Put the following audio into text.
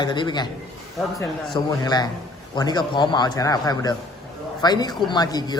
ตอนนี้เป็นไง 100%ได้ สมบูรณ์แข็งแรง วันนี้ก็พร้อมมาเอาชนะกับใครเหมือนเดิม ไฟต์นี้คุมมากี่กิโล